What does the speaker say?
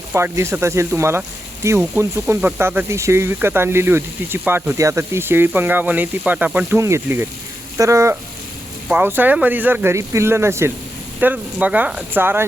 पाट दिसत असेल तुम्हाला, ती हुकून चुकून फक्त आता ती शेळी विकत आणलेली होती, तिची पाट होती. आता ती शेळी पण गाभण आहे, ती पाट आपण ठेवून घेतली घरी. तर पावसाळ्यामध्ये जर घरी पिल्लं नसेल तर बघा चारा.